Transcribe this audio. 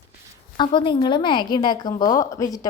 അപ്പോൾ നിങ്ങൾ മാഗി ഉണ്ടാക്കുമ്പോൾ വെജിറ്റബിൾ